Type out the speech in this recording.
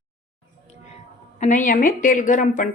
અને અહીંયા મેં તેલ ગરમ પણ.